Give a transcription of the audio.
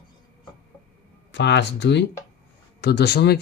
52। তো দশমিক।